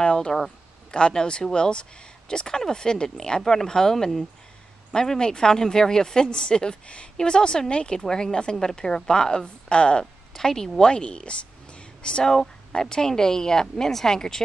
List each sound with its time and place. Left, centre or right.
0.0 s a sound: centre
0.9 s speech: centre
10.3 s a woman's voice: centre